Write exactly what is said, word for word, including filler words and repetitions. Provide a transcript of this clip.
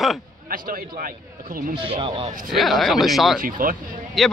I started like a couple of months ago. Shout out. Yeah, I only saw it. Yeah,